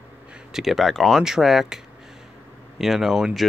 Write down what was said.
to get back on track, you know, and